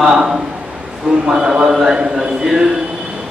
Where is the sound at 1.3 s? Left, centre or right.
Centre.